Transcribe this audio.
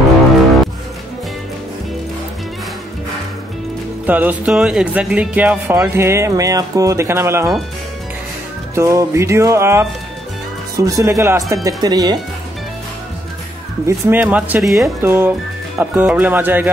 तो दोस्तों एग्जैक्टली क्या फॉल्ट है मैं आपको दिखाने वाला हूँ। तो वीडियो आप शुरू से लेकर लास्ट तक देखते रहिए, बीच में मत चढ़िए तो आपको प्रॉब्लम आ जाएगा।